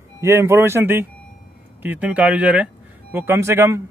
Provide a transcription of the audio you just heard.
ये इन्फॉर्मेशन थी कि जितने भी कार यूजर है वो कम से कम।